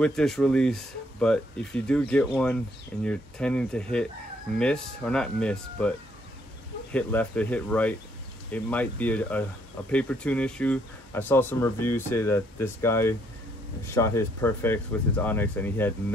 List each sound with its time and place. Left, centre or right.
0.0 s speech: centre